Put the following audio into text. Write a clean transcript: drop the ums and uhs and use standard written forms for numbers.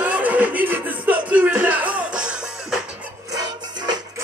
You need to stop doing that.